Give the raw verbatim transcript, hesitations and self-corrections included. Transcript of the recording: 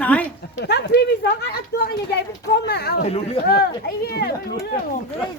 ไหน ถ้าพี่มีสองอันเอาตัวใหญ่ๆเป็นกลมอ่ะเอาเออไอ้เหี้ยไม่รู้เรื่องหรอกจะได้